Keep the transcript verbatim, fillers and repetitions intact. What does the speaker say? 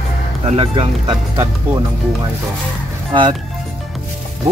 Talagang tadtad po ng bunga ito. At